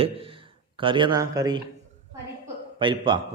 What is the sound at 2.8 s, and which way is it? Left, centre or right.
Speech, centre.